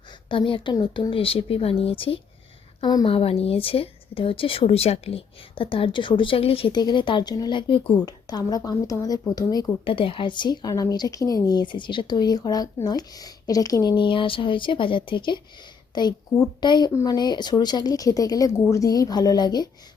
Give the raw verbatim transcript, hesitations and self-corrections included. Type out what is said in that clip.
তো আমি একটা নতুন রেসিপি বানিয়েছি, আমার মা বানিয়েছে, সেটা হচ্ছে সরু চাকলি। তা তার সরু চাকলি খেতে গেলে তার জন্য লাগবে গুড়। তা আমরা আমি তোমাদের প্রথমেই গুড়টা দেখাচ্ছি, কারণ আমি এটা কিনে নিয়ে এসেছি, এটা তৈরি করা নয়, এটা কিনে নিয়ে আসা হয়েছে বাজার থেকে। তাই গুড়টাই মানে সরু চাকলি খেতে গেলে গুড় দিয়েই ভালো লাগে।